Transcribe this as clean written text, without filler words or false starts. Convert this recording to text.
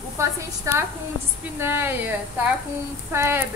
O paciente está com dispneia, está com febre.